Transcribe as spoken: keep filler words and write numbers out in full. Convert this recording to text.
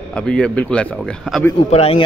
अभी ये बिल्कुल ऐसा हो गया। अभी ऊपर आएंगे।